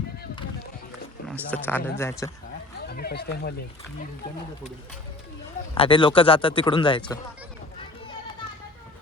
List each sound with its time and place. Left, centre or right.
1.3 s speech: centre
2.8 s speech: left
5.7 s speech: centre